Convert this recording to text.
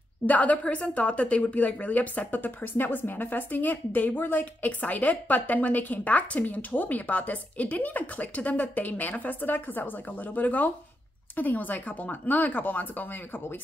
The other person thought that they would be like really upset, but the person that was manifesting it, they were like excited. But then when they came back to me and told me about this, it didn't even click to them that they manifested that, because that was like a little bit ago. I think it was like a couple months, not a couple months ago, maybe a couple weeks.